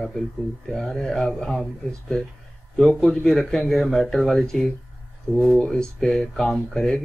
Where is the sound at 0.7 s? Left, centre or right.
Centre.